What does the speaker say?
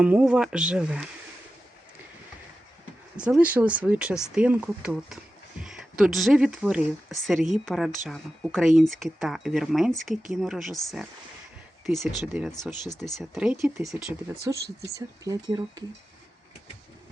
Мова живе. Залишили свою частинку тут. Тут жив і творив Сергій Параджанов, український та вірменський кінорежисер 1963-1965 роки.